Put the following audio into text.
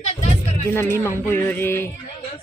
འདི་ན་མི་མང་པོ་ཡོད་རེད།